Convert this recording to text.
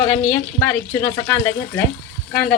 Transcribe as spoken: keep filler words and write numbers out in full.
बघा, मी एक बारीक चिरून असा कांदा घेतलाय. कांदा.